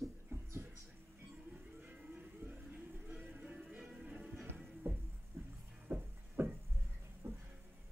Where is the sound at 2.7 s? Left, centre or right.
Right.